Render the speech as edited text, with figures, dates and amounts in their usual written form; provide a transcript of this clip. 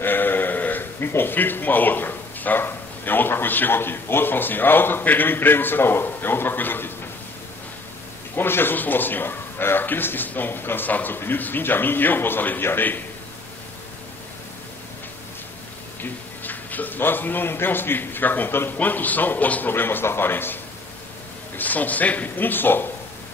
Em conflito com uma outra, tá? É outra coisa que chegou aqui. Outro fala assim, a outra perdeu o emprego, será outra. É outra coisa aqui. E quando Jesus falou assim, ó, aqueles que estão cansados e oprimidos, vinde a mim e eu vos aliviarei. Que nós não temos que ficar contando quantos são os problemas da aparência. Eles são sempre um só.